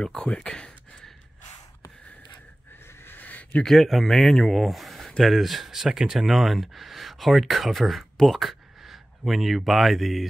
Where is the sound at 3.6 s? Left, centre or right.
Centre.